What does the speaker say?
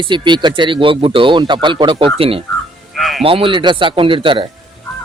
DCP ಕಚೇರಿಗೆ ಹೋಗ್ಬಿಟ್ಟು ಒಂದು ಟಪಾಲ್ ಕೊಡಕ್ಕೆ ಹೋಗ್ತೀನಿ. ಮಾಮೂಲಿ ಡ್ರೆಸ್ ಹಾಕೊಂಡಿರ್ತಾರೆ.